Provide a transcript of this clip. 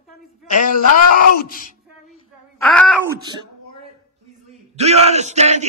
Allowed! Out! Do you understand?